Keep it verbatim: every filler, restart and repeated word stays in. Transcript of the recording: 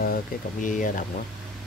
Cái cọng dây đồng đó.